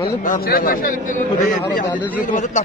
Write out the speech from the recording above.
هي عليكم.